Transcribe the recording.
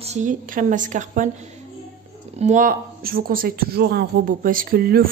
Crème mascarpone. Moi, je vous conseille toujours un robot parce que le